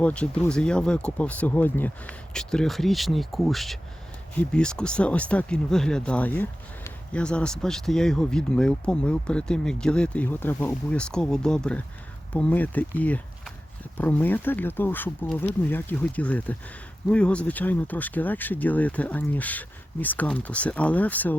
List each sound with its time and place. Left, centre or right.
0.0 s speech: centre